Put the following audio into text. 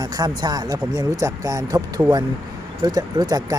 ข้ามชาติ แล้วผมยังรู้จักการทบทวน รู้จักการ